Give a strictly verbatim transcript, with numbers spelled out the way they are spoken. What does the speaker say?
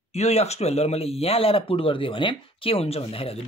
यो यक्सको भ्यालुहरू मैले यहाँ ल्याएर पुट गरिदिएँ भने के हुन्छ भन्दाखेरि हजुर।